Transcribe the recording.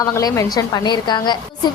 அவங்களே மென்ஷன் பண்ணியிருக்காங்க.